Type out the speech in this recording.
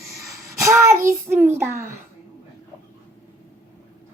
하겠습니다.